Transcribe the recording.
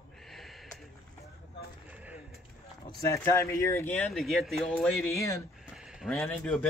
Well, it's that time of year again to get the old lady in. Ran into a bit.